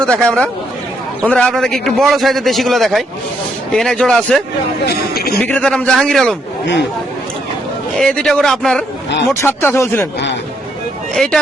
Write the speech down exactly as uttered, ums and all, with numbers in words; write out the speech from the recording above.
দেখাই আমরা। বন্ধুরা, আপনাদেরকে একটু বড় সাইজের দেশিগুলো দেখাই। এখানে এক জোড়া আছে, বিক্রেতার নাম জাহাঙ্গীর আলম। এই দুইটা করে আপনার মোট সাতটা আছে বলছিলেন। এইটা।